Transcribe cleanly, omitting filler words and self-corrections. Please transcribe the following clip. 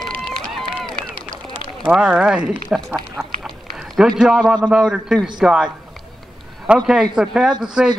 All righty. Good job on the motor too, Scott. Okay, so pads of save.